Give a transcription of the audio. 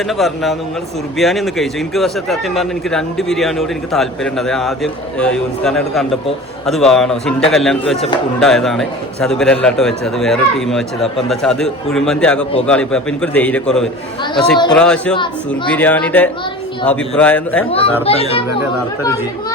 തന്നെ പറഞ്ഞാൽ നിങ്ങൾ സുർബിയാനി ഒന്ന് കഴിച്ചു. എനിക്ക് പക്ഷേ സത്യം പറഞ്ഞാൽ എനിക്ക് രണ്ട് ബിരിയാണിയോട് എനിക്ക് താല്പര്യമുണ്ട്. അത് ആദ്യം യൂൻസ് ഖാനായിട്ട് കണ്ടപ്പോൾ അത് വേണം. പക്ഷെ എന്റെ കല്യാണത്തിൽ വെച്ചപ്പോൾ ഉണ്ടായതാണ്. പക്ഷെ അത് ഇവരല്ലാട്ടോ വെച്ചത്, അത് വേറെ ടീം വെച്ചത്. അപ്പോൾ എന്താ വെച്ചാൽ അത് കുഴിമന്തി ആകെ പോകാളി പോയി. അപ്പോൾ എനിക്കൊരു ധൈര്യക്കുറവ്. പക്ഷെ ഇപ്രാവശ്യം സുർബിരിയാണിയുടെ അഭിപ്രായം യഥാർത്ഥ രുചി.